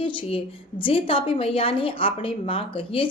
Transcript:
છીએ. જે તાપી મૈયાને આપણે માં કહીએ.